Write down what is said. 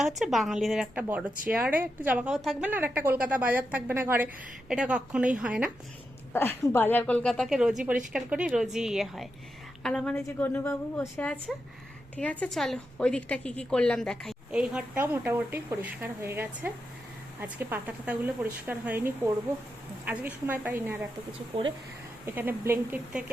হচ্ছে বাঙালিদের একটা বড় চেয়ারে একটু জামা কাপড় থাকবে না, আর একটা কলকাতা বাজার থাকবে না ঘরে, এটা কখনোই হয় না। বাজার কলকাতাকে রোজই পরিষ্কার করি, রোজই ইয়ে হয়। আর আমার এই যে গনুবাবু বসে আছে, ঠিক আছে চলো ওই দিকটা কি কি করলাম দেখাই। এই ঘরটাও মোটামুটি পরিষ্কার হয়ে গেছে। আজকে পাতা টাতাগুলো পরিষ্কার হয়নি, করব। আজকে সময় পাই না আর এত কিছু করে। এখানে ব্ল্যাঙ্কেট থেকে।